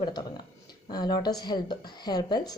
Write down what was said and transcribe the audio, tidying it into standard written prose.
ഇവിടെ തുടങ്ങാം. Lotus herbals.